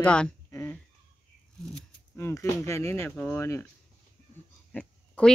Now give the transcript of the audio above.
ก่อน ครึ่งแค่นี้เนี่ยพอเนี่ย คุย